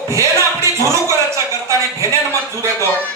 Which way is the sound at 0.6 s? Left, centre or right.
Right.